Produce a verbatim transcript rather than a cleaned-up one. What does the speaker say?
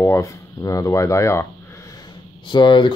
Uh, the way they are. So the